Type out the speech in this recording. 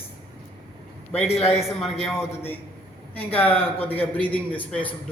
బయటికి లాగేస్తే మనకి ఏమవుతుంది? ఇంకా కొద్దిగా బ్రీదింగ్ స్పేస్ ఉంటుంది.